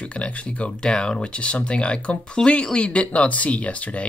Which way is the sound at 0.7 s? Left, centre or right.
Centre.